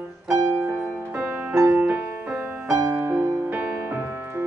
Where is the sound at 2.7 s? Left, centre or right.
Right.